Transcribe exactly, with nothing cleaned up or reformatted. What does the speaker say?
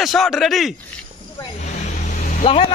Shot ready. লাহে।